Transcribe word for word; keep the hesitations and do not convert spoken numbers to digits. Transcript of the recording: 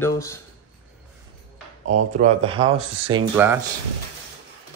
Windows all throughout the house, the same glass.